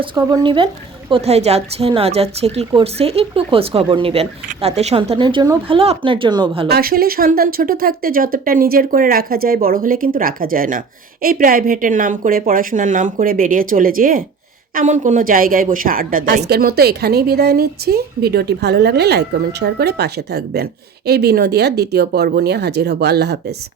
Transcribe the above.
খবর নেবেন, কোথায় যাচ্ছে না যাচ্ছে, কি করছে, একটু খোঁজ খবর নেবেন। তাতে সন্তানের জন্য ভালো, আপনার জন্য ভালো। আসলে সন্তান ছোট থাকতে যতটা নিজের করে রাখা যায়, বড় হলে কিন্তু রাখা যায় না। এই প্রাইভেটের নাম করে, পড়াশোনার নাম করে বেরিয়ে চলে যেয়ে এমন কোনো জায়গায় বসে আড্ডা দেয়। আজকের মতো এখানেই বিদায় নিচ্ছি। ভিডিওটি ভালো লাগলে like, comment, share করে পাশে থাকবেন। এই বিনোদিয়ার দ্বিতীয় পর্ব নিয়ে হাজির হব। আল্লাহ হাফেজ।